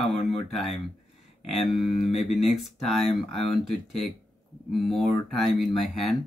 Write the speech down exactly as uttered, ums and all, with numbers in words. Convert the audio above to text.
One more time, and maybe next time I want to take more time in my hand.